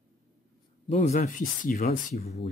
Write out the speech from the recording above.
Dans un festival, si vous voulez.